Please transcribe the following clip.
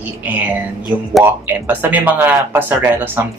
And yung walk and basta may mga pasarela something.